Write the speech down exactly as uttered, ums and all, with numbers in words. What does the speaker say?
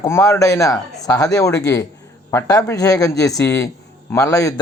కుమారుడైన సహదేవుడికి పట్టాభిషేకం చేసి మల్ల యుద్ధ.